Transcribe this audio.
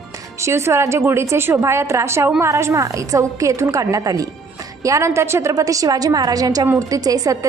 शिवस्वराज्य गुढीचे शोभायात्रा शाहू महाराज चौक येथून काढण्यात आली. यानंतर छत्रपती शिवाजी महाराजांच्या मूर्तीचे सत्य.